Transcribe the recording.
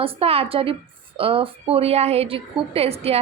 मस्त आचारी पुरी आहे जी खूप टेस्टी आहे.